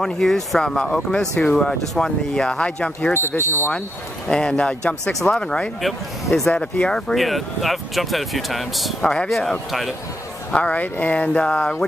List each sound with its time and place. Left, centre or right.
0.0 s speech: centre
4.3 s speech: centre
5.8 s speech: centre
7.2 s speech: centre
9.7 s speech: centre
10.5 s speech: left